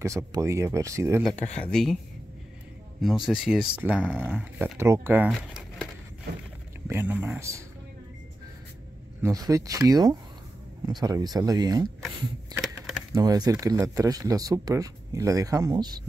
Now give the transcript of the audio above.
Que esa podía haber sido. Es la caja D. No sé si es la troca. Vean nomás. Nos fue chido. Vamos a revisarla bien. No voy a decir que es la trash, la super, y la dejamos.